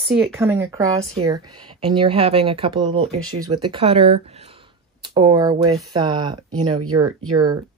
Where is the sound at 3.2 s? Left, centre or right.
Right.